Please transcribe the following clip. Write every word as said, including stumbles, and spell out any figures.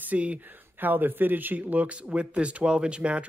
See how the fitted sheet looks with this twelve inch mattress.